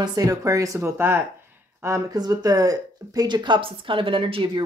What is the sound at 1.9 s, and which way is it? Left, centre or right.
Speech, right.